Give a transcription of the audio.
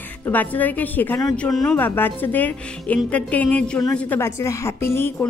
তো বাচ্চাদেরকে শেখানোর জন্য বা বাচ্চাদের এন্টারটেইনের জন্য, যাতে বাচ্চারা হ্যাপিলি কোনো